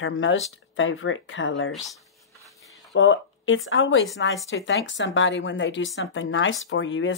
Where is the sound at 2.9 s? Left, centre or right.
Left.